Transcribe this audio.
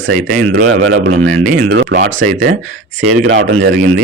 అయితే ఇందులో అవైలబుల్ ఉన్నాయండి. ఇందులో ప్లాట్స్ అయితే సేల్కి రావడం జరిగింది.